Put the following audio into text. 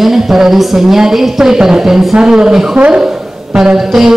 Para diseñar esto y para pensar lo mejor para ustedes.